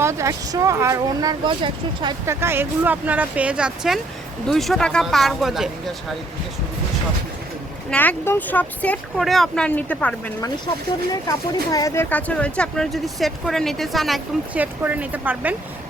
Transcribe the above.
গজ 100 আর ওড়নার গজ 160 টাকা। এগুলো আপনারা পেয়ে যাচ্ছেন 200 টাকা পার গজে। লেহেঙ্গা, শাড়ি থেকে শুরু করে সব কিছু তৈরি করতে না, একদম সব সেট করে আপনার নিতে পারবেন, মানে সব ধরনের কাপড়ই ভাইয়াদের কাছে রয়েছে। আপনারা যদি সেট করে নিতে চান একদম সেট করে নিতে পারবেন।